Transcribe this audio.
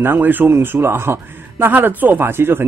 难为说明书了啊。那它的做法其实就很。